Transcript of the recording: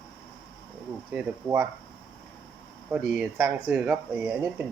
ลูกใส่ตะกั่ว พอดีสั่งซื้อครับไอ้อันนี้เป็น